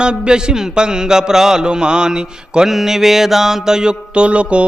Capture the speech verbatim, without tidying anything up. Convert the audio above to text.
అభ్యసింపంగ ప్రాలుమాని కొన్ని వేదాంతయుక్తులు.